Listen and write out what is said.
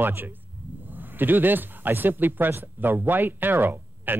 Watching. To do this, I simply press the right arrow and